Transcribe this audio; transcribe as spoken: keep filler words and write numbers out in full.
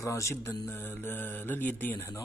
جدا لليدين هنا.